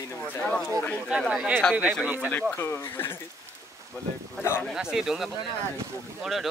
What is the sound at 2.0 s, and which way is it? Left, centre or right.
Speech, right.